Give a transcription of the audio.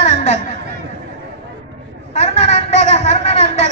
Nan daga. Harna nan daga, harna nan daga.